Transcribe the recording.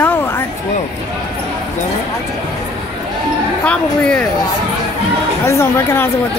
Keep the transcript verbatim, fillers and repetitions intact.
No, I Twelve. Is that right? Probably is. I just don't recognize it with the